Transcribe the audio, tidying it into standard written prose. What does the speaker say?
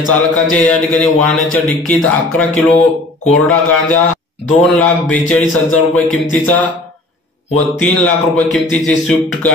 चालकाच्या या ठिकाणी वाहनाच्या डिक्कीत 11 किलो कोरडा गांजा, 2,42,000 रुपये किमतीचा व 3 लाख रुपये किमतीची स्विफ्ट.